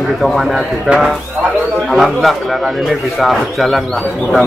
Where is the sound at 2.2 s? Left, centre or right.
Centre.